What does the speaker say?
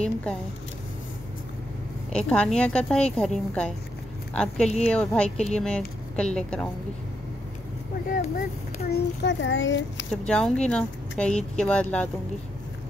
हरीम का है, एक हानिया का था, एक हरीम का है। आपके लिए और भाई के लिए मैं कल लेकर आऊँगी। जब जाऊँगी ना या ईद के बाद ला दूँगी।